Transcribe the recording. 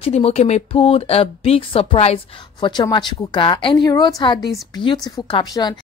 Chidi Mokeme pulled a big surprise for Chioma Chukwuka, and he wrote her this beautiful caption.